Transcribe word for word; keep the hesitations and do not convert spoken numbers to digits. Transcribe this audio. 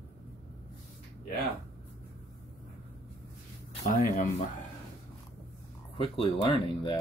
Yeah. I am quickly learning that.